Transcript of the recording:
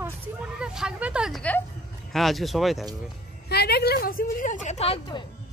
মাসিমণিরা থাকবে তো আজকে? হ্যাঁ, আজকে সবাই থাকবে। হ্যাঁ, দেখলে মাসিমণিরা আজকে থাকবে।